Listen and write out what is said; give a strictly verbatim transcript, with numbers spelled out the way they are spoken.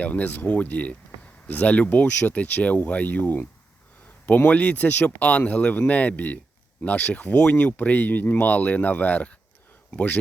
В незгоді, за любов, що тече у гаю. Помоліться, щоб ангели в небі наших воїнів приймали наверх, бо